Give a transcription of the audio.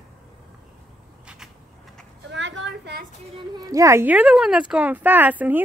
Am I going faster than him? Yeah, you're the one that's going fast, and he's